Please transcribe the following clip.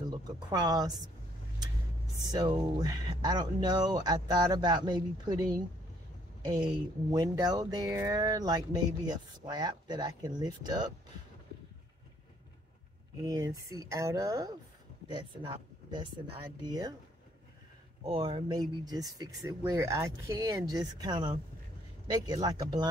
To look across. So I don't know. I thought about maybe putting a window there, like maybe a flap that I can lift up and see out of. That's an idea. Or maybe just fix it where I can just kind of make it like a blind.